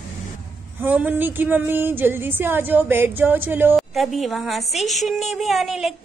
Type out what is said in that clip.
हाँ मुन्नी की मम्मी जल्दी से आ जाओ, बैठ जाओ चलो। तभी वहाँ से शून्य भी आने लगती।